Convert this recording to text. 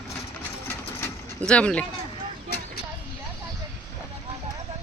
जमले.